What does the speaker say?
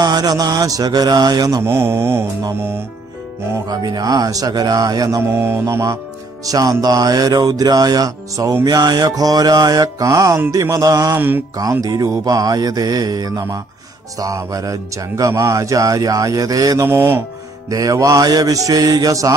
വികാരനാശകരായ നമോ നമോ. മോഹവിനാശകരായ നമോ നമ. ശാന്തായ രൗദ്രായ സൗമ്യായ ഘോരായ കാന്തിമതാം കാന്തിരൂപായ തേ നമ. സ്ഥാവരജംഗമാചാര്യായ തേ നമോ. ദേവായ വിശ്വൈക.